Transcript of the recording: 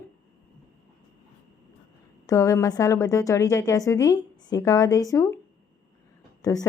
તો હવે મસાલો બધો ચડી જાય ત્યાં સુધી શેકાવા દઈશું. તો.